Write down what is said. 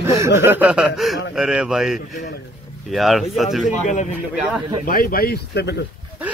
अरे भाई यार सच में। भाई भाई इससे बेटर।